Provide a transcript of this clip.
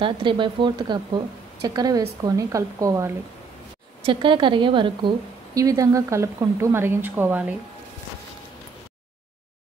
3/4 cup చక్కెర వేసుకొని కలుపుకోవాలి. చక్కెర కరిగే వరకు ఈ విధంగా కలుపుకుంటూ మరిగించుకోవాలి.